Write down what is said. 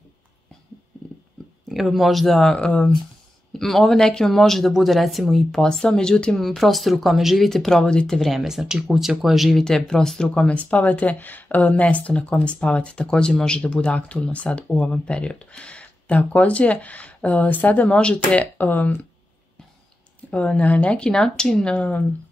Možda ovo nekima može da bude recimo i posao, međutim prostor u kome živite, provodite vreme, znači kuća u kojoj živite, prostor u kome spavate, mesto na kome spavate takođe može da bude aktuelno sad u ovom periodu. Takođe, sada možete na neki način